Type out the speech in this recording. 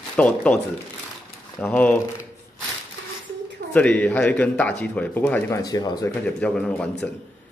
豆子，然后这里还有一根大鸡腿，不过它已经帮你切好，所以看起来比较不那么完整。